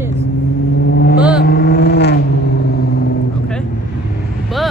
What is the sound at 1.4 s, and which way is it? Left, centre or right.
Vehicle, left.